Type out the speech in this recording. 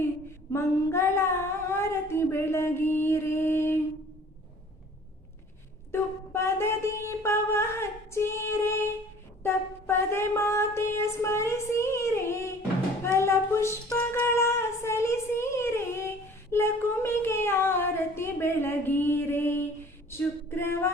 ಮಂಗಳಾರತಿ ಬೆಳಗೀರೆ. ತುಪ್ಪದ ದೀಪವ ಹಚ್ಚೀರೆ, ತಪ್ಪದೆ ಮಾತೆಯ ಸ್ಮರಿಸೀರೆ, ಫಲಪುಷ್ಪಗಳ ಸಲ್ಲಿಸೀರೆ, ಲಕುಮಿಗೆ ಆರತಿ ಬೆಳಗೀರೆ. ಶುಕ್ರವಾರ.